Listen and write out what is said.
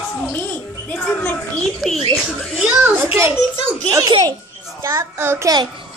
Me. This is my EP. Yo, okay. Stop being so gay. Okay. Stop. Okay.